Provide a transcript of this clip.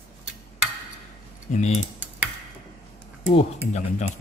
Ini. Kencang-kencang.